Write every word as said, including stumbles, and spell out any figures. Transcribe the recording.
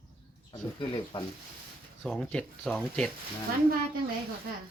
อันนี้คือเลขฝัน สองเจ็ดสองเจ็ด ฝันว่าจังไดก็ค่ะ